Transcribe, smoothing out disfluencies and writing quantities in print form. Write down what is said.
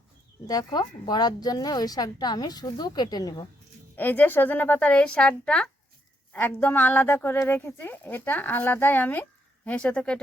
দেখো বড়ার জন্য ওই শাকটা আমি শুধু কেটে নেব। এই যে সজনে পাতার এই শাকটা একদম আলাদা করে রেখেছি, এটা আলাদাই আমি হেঁসেতে কেটে।